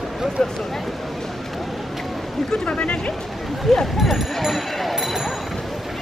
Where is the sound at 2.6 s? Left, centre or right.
Left.